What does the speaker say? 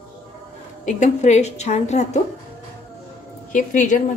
एकदम फ्रेश छान राहतो. हे फ्रीजरमध्ये.